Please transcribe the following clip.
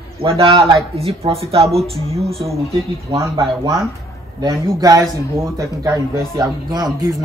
Whether like is it profitable to you? So we'll take it one by one. Then you guys in Ho Technical University are gonna give